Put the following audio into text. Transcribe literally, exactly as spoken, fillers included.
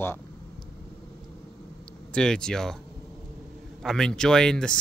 What? Dude, yo. I'm enjoying the